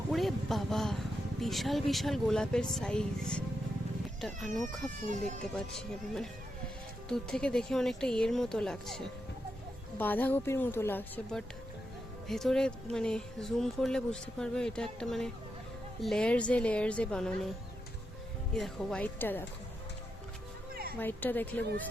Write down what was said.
ওরে বাবা, বিশাল বিশাল গোলাপের সাইজ। একটা আনোখা ফুল দেখতে পাচ্ছি আমি, মানে দূর থেকে দেখে অনেকটা ইয়ের মতো লাগছে, বাঁধাকপির মতো লাগছে, বাট ভেতরে মানে জুম করলে বুঝতে পারবে এটা একটা মানে লেয়ার্সে লেয়ার্সে বানানো। এই দেখো হোয়াইটটা, দেখো হোয়াইটটা দেখলে বুঝতে।